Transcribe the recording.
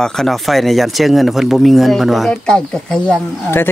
ຄັນວ່າໄຟນີ້ຢ້ານເສຍເງິນ ເພິ່ນບໍ່ມີເງິນ ເພິ່ນວ່າ. ໄຕ່ຕະກຽງ. ໄຕ່ຕະ